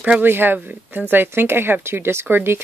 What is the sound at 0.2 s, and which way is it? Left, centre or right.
Speech, right.